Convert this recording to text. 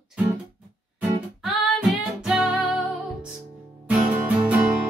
I'm in doubt.